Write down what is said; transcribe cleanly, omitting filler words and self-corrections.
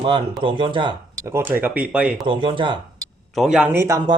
มาณ2 ช้อนชาแล้วก็ใส่กะปิไป2 ช้อนชา สองอย่างนี้ตามความ